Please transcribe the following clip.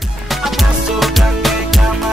Aposo gange kama.